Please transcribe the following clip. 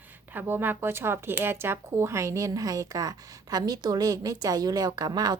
ถ้าบ่มักบ่ชอบที่แอดจับคู่ให้เน้นให้กะถ้ามีตัวเลขในใจอยู่แล้วก็มาเอา